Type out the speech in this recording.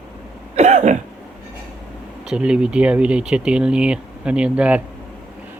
છેલ્લી વિધિ આવી રહી છે તેલની આની અંદર.